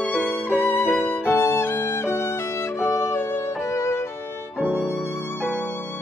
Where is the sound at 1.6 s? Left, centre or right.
Left.